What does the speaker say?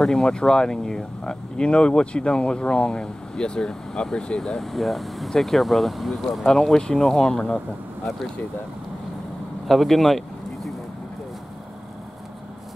Pretty much riding you. You know what you done was wrong, and yes, sir. I appreciate that. Yeah. You take care, brother. You as well, man. I don't wish you no harm or nothing. I appreciate that. Have a good night. You too, man. Be safe.